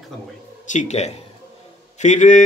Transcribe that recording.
खत्म हो गई। ठीक है, फिर।